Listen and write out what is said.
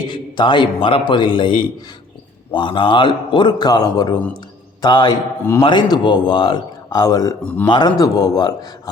தாய் மறப்பதில்லை. ஆனால் ஒரு காலம் வரும், தாய் மறைந்து போவாள், அவள் மறந்து போவாள்.